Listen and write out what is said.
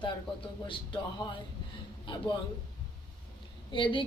তার কত কষ্ট হয়। এবং এদিকে।